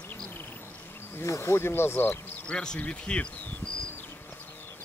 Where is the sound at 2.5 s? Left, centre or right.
Centre.